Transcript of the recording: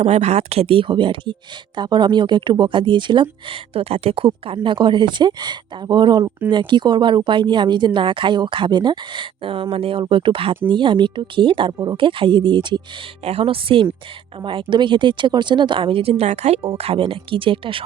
আমার ভাত খেতেই হবে আর কি। তারপর আমি ওকে একটু বকা দিয়েছিলাম, তো তাতে খুব কান্না করেছে। তারপর কী করবার উপায় নেই, আমি যদি না খাই ও খাবে না। মানে অল্প একটু ভাত নিয়ে আমি একটু খেয়ে তারপর ওকে খাইয়ে দিয়েছি। এখনও সেম, আমার একদমই খেতে ইচ্ছে করছে না, তো আমি যদি না খাই ও খাবে না। কী যে একটা।